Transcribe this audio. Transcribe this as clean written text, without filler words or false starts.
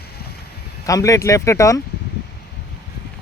Complete left turn.